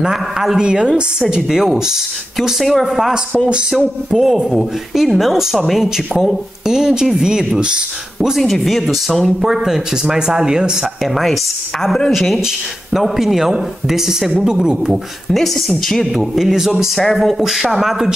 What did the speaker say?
Na aliança de Deus que o Senhor faz com o seu povo e não somente com indivíduos. Os indivíduos são importantes, mas a aliança é mais abrangente na opinião desse segundo grupo. Nesse sentido, eles observam o chamado